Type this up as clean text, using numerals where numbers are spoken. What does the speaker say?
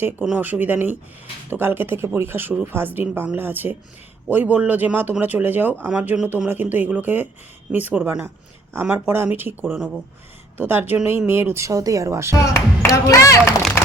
কোনো অসুবিধা নেই। তো কালকে থেকে পরীক্ষা শুরু, ফার্স্ট দিন বাংলা আছে। ওই বললো যে মা তোমরা চলে যাও, আমার জন্য তোমরা কিন্তু এগুলোকে মিস করবা না, আমার পড়া আমি ঠিক করে নেবো। তো তার জন্যই মেয়ের উৎসাহতেই আরও আসা।